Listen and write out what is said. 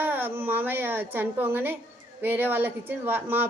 మామయ్య చనిపోగానే వేరే వాళ్ళకి ఇచ్చి మా.